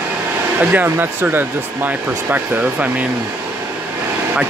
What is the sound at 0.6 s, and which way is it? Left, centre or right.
Speech, right.